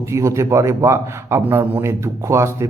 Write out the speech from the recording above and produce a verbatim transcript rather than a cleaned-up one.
হতে পারে বা আপনার মনে দুঃখ আসতে।